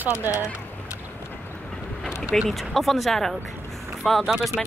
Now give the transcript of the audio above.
Van de... Ik weet niet. Oh, van de Zara ook. In ieder geval, dat is mijn